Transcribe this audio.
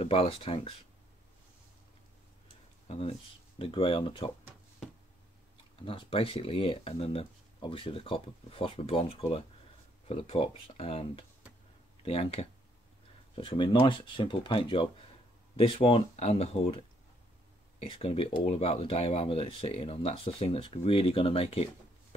The ballast tanks, and then it's the grey on the top, and that's basically it. And then obviously the copper phosphor bronze colour for the props and the anchor. So it's going to be a nice simple paint job. This one and the hood, it's going to be all about the diorama that it's sitting on. That's the thing that's really going to make it.